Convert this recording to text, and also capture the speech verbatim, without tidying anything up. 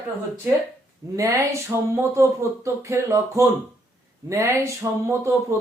হচ্ছে ন্যায়সম্মত প্রত্যক্ষের লক্ষণ। ন্যায়সম্মত।